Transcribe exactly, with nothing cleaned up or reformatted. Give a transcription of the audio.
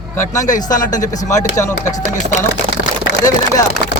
కట్నంగా ఇస్తానంటని చెప్పేసి మాట ఇచ్చాను, ఖచ్చితంగా ఇస్తాను. అదేవిధంగా.